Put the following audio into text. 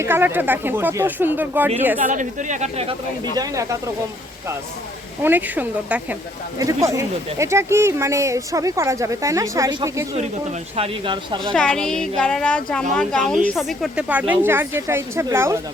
কালারটা দেখেন কত সুন্দর, গর্জিয়াস। কালারের ভিতরে এক এক রকম ডিজাইন, এক এক রকম কাজ। অনেক সুন্দর দেখেন। এটা কি মানে সবই করা যাবে, তাই না? শাড়ি থেকে শুরু করে শাড়ি, শাড়ি, গারারা, জামা, গাউন সবই করতে পারবেন, যার যেটা ইচ্ছা, ব্লাউজ।